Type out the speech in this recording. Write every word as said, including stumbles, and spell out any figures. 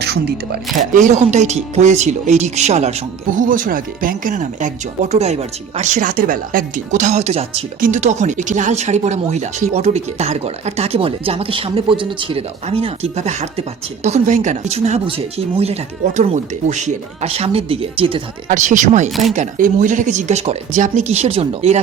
দিতে পারে। হ্যাঁ, এইরকমটাই ঠিক হয়েছিল এই রিক্সাওয়ালার সঙ্গে। বহু বছর আগে ব্যাংকানা নামে একজন অটো ড্রাইভার ছিল, আর সে রাতের বেলা একদিন কোথাও হয়তো যাচ্ছিল, কিন্তু তখনই একটি লাল শাড়ি পরা মহিলা সেই অটোটিকে দাঁড় করায় আর তাকে বলে যে আমাকে সামনে পর্যন্ত ছেড়ে দাও, আমি না ঠিকভাবে হাঁটতে পারছি না। তখন ভেঙ্কানা কিছু না বুঝে সেই মহিলাটাকে অটোর মধ্যে বসিয়ে নেয় আর সামনের দিকে যেতে থাকে। আর সে সময় ভেঙ্কানা এই মহিলাটাকে জিজ্ঞাসা করে যে আপনি কিসের জন্য এই